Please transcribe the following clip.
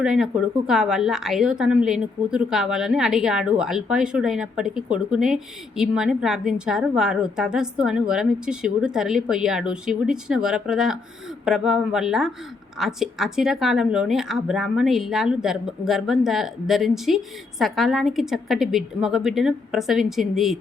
కొడుకు కావాలా, ఐదోతనం లేని కూతురు కావాలా అని అడిగాడు. అల్పాయుష్కుడైనప్పటికీ కొడుకునే ఇమ్మని ప్రార్థించారు వారు. తథాస్తు అని వరమిచ్చి శివుడు తరలిపోయాడు. శివుడిచ్చిన వరప్రభావం వల్ల అచిరకాలంలోనే ఆ బ్రాహ్మణ ఇల్లాలు గర్భం ధరించి సకాలానికి చక్కటి మగబిడ్డను ప్రసవించింది.